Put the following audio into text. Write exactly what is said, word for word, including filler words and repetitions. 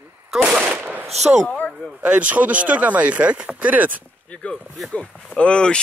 Kom daar. Zo. Hé, er schoot een stuk naar mij, gek. Kijk dit. Hier, go. Hier, kom. Oh.